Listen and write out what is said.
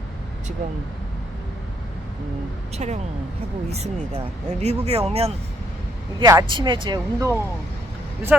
지금 촬영하고 있습니다. 미국에 오면 이게 아침에 제 운동.